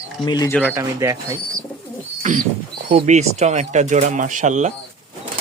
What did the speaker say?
মিলি জোড়াটা আমি দেখাই, খুবই স্ট্রং একটা জোড়া মাশাআল্লাহ।